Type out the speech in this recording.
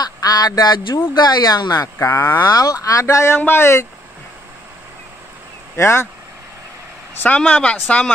Ada juga yang nakal, ada yang baik. Ya. Sama, Pak, sama.